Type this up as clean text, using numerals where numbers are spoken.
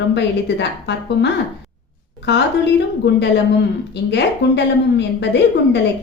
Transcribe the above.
ரொம்ப எளிதுதான், பார்ப்போமா? காதொளிரும் குண்டலமும். இங்க குண்டலமும் என்பது குண்டலகி.